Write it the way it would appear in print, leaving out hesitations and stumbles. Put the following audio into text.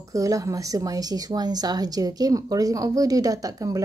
Lah masa meiosis 1 sahaja. Okay, crossing over dia dah takkan berlaku.